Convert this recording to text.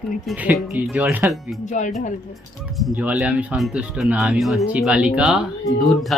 কি জল ঢালবি? জল ঢালবো। জলে আমি সন্তুষ্ট না, আমি হচ্ছি বালিকা, দুধ।